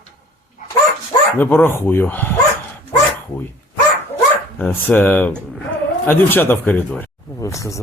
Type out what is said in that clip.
Не порахую. Порахуй. Все. А дівчата в коридорі. Ви все.